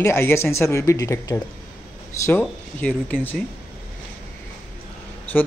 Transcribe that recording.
IR sensor will be detected. So here we can see. So